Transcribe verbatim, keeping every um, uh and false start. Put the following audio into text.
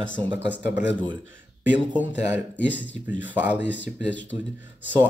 Da classe trabalhadora. Pelo contrário, esse tipo de fala e esse tipo de atitude só